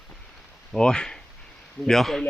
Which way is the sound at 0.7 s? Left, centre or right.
Centre.